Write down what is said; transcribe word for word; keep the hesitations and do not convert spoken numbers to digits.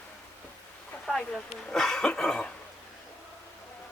Cosa fai con la?